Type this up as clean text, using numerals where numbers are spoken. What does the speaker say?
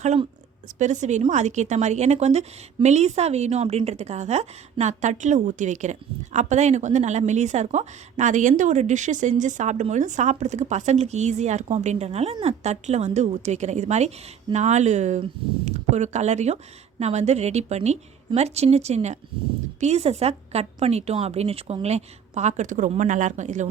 அகலம் பெருசு வேணுமோ அதுக்கேற்ற மாதிரி. எனக்கு வந்து மெலிசாக வேணும் அப்படின்றதுக்காக நான் தட்டில் ஊற்றி வைக்கிறேன். அப்போ தான் எனக்கு வந்து நல்லா மெலிசாக இருக்கும். நான் அதை எந்த ஒரு டிஷ்ஷு செஞ்சு சாப்பிடும்பொழுதும் சாப்பிட்றதுக்கு பசங்களுக்கு ஈஸியாக இருக்கும் அப்படின்றனால நான் தட்டில் வந்து ஊற்றி வைக்கிறேன். இது மாதிரி 4 ஒரு கலரையும் நான் வந்து ரெடி பண்ணி இது மாதிரி சின்ன சின்ன பீசஸாக கட் பண்ணிட்டோம் அப்படின்னு வச்சுக்கோங்களேன், பார்க்குறதுக்கு ரொம்ப நல்லாயிருக்கும். இதில்.